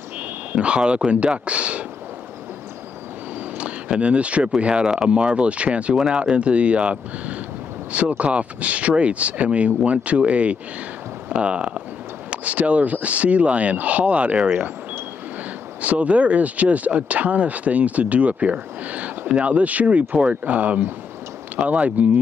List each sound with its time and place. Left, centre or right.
0.6 s speech: centre
3.5 s a sound: centre
4.6 s speech: centre
15.8 s speech: right